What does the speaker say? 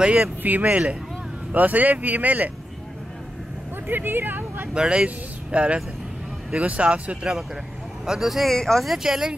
भाई ये फीमेल है और ये फीमेल है, बड़ा ही प्यारा सा, देखो साफ सुथरा बकरा। और दूसरे और चैलेंज।